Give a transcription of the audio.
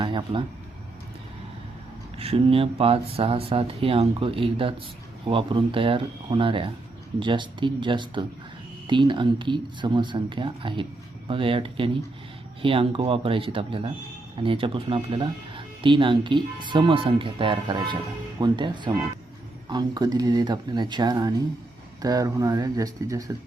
आहे आपला. 0, 5, 6, 7 हे अंक एकदाच वापरून तयार होणाऱ्या जास्तीत जास्त तीन अंकी समसंख्या आहेत. बघा, या ठिकाणी हे अंक वापरायचे आहेत आपल्याला आणि याच्यापासून आपल्याला तीन अंकी समसंख्या तयार करायच्या आहेत. कोणत्या सम अंक दिलेले आहेत आपल्याला चार आणि तयार होणाऱ्या जास्तीत जास्त.